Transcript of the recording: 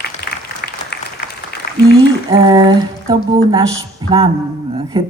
I to był nasz plan.